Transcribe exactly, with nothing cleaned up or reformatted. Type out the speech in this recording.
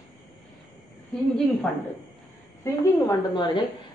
Sinking fund. Sinking fund എന്ന് പറഞ്ഞാൽ